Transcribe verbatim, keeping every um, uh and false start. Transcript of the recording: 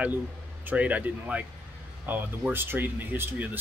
Lue trade I didn't like. Uh, the worst trade in the history of the